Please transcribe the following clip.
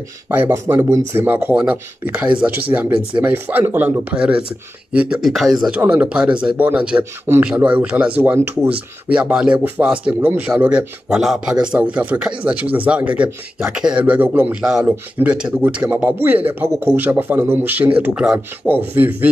Baye bafumana ubunzima khona. IKaizer Chiefs ihambe nzima, ayifani Orlando Pirates. IKaizer Chiefs, Orlando Pirates ayibona nje umdlalo wayo udlala zii-1 twos, uyabaleka ufast. Ngulo mdlalo ke walapha ke South Africa. Kaizer Chiefs zange ke yakhelwe ke kulo mdlalo, into ethetha ukuthi ke mababuyele phaa kucoach abafana noMuhsin Ertugral, oo-VV.